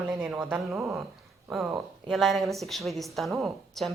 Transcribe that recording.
నేను వదలను, ఎలా అయినా కానీ శిక్ష విధిస్తాను.